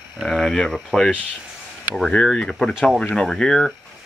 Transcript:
And you have a place over here. You can put a television over here.